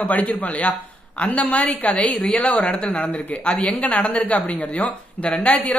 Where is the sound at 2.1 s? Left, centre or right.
Centre.